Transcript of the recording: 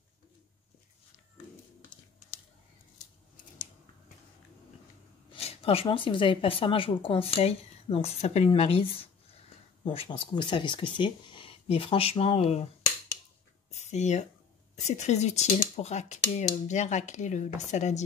Franchement, si vous n'avez pas ça, moi je vous le conseille. Donc ça s'appelle une maryse. Bon, je pense que vous savez ce que c'est. Mais franchement, c'est très utile pour racler, bien racler le saladier.